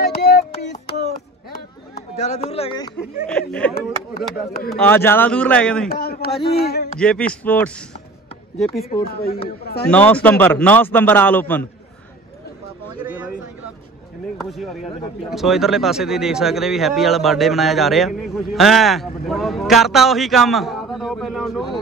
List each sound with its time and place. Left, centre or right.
0.0 s a sound: left
2.1 s speech: left
3.3 s speech: centre
5.9 s a sound: left
6.4 s speech: left
7.0 s speech: centre
9.0 s speech: left
9.8 s a man's voice: centre
13.0 s a sound: centre
14.4 s speech: centre